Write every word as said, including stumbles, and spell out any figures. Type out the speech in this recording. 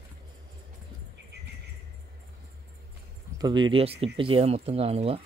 അപ്പോൾ video skip ചെയ്യാതെ മൊത്തം കാണുക.